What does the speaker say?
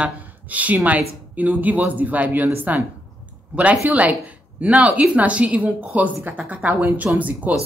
She might, you know, give us the vibe, you understand? But I feel like now, if now she even caused the katakata when Chomzy caused,